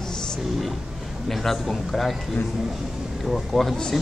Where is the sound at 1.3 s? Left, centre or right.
Centre.